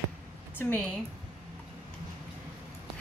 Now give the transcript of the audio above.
To me.